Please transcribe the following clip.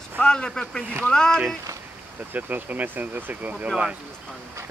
Spalle perpendicolari. Che accetto una scommessa in 3 secondi online.